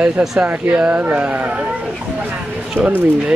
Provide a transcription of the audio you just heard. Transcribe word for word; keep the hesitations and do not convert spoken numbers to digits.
Đây xa xa kia là chỗ mình đấy.